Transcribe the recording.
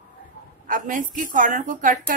अब मैं इसकी कॉर्नर को कट कर।